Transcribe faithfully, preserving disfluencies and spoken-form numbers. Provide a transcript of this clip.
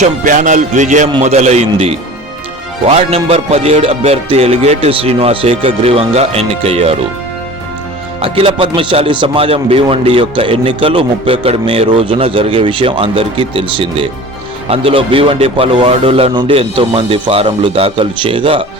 Panel విజయం మొదలైంది. Ward number పదిహేడు అభ్యర్థి ఎలిగేటి శ్రీనివాస్ ఏకగ్రీవంగా ఎన్నికయ్యారు. అఖిల పద్మశాలి సమాజం భీవండి యొక్క ఎన్నికలు ముప్పై ఒకటి మే రోజున జరిగే విషయం అందరికీ తెలిసిందే. అందులో భీవండి పలు వార్డుల నుండి ఎంతోమంది ఫారంలు దాఖలు చేయగా.